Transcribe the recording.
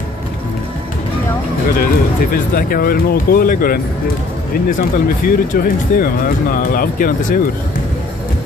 Já. Þið finnst þetta ekki hafa verið nógu góður leikur en þið vinnið samt alveg með 45 stigum, það er svona alveg afgerandi sigur.